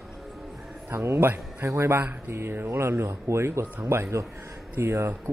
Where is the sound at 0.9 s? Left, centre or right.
Right.